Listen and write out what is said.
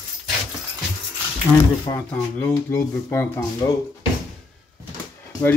Un ne veut pas entendre l'autre, l'autre ne veut pas entendre l'autre.